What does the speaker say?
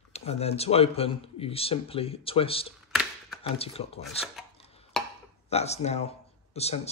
And then to open, you simply twist anti-clockwise. That's now the